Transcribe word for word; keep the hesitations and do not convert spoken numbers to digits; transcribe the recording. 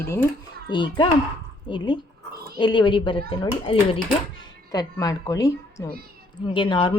ಈಗ ಇಲ್ಲಿ ಎಲ್ಲಿವರೆಗೆ ಬರುತ್ತೆ ನೋಡಿ, ಅಲ್ಲಿವರೆಗೆ ಕಟ್ ಮಾಡ್ಕೊಳ್ಳಿ. ನೋಡಿ, ಹೀಗೆ ನಾರ್ಮಲ್.